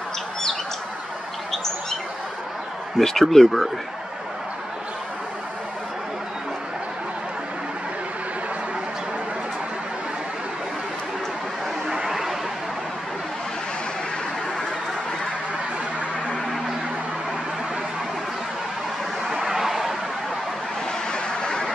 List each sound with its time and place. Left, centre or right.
1.5 s bird: centre
3.0 s speech: centre
11.9 s a sound: centre
19.4 s vehicle: centre
21.1 s vehicle: left